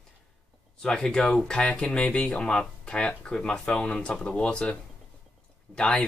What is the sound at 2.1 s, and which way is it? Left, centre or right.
Speech, left.